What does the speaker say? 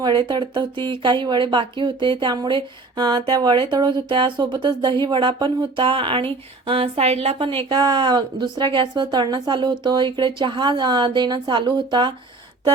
वडे तळत होती, काही वडे बाकी होते, त्यामुळे त्या वडे तळत होत्या. सोबतच दही वडा पण होता आणि साईडला पण एका दुसऱ्या गॅसवर तळणं चालू होतं. इकडे चहा देणं चालू होता. तर.